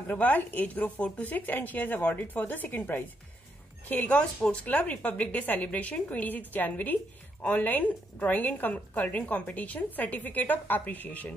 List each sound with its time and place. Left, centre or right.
0.1 s a woman's voice: left